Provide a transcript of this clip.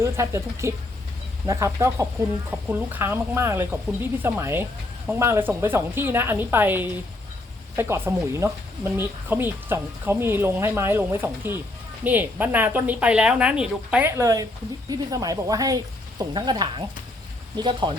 แทบจะทุกคลิป นะครับ ก็ขอบคุณลูกค้ามากๆเลยขอบคุณพี่พิสมัยมากๆเลยส่งไปสองที่นะ อันนี้ไป เกาะสมุยเนาะมันมีเขามีสองเขามีลงให้ไม้ลงไว้สองที่ นี่บ้านนาต้นนี้ไปแล้วนะนี่ดูเป๊ะเลยคุณพี่พิสมัยบอกว่าให้ส่งทั้งกระถาง นี่ก็ถอน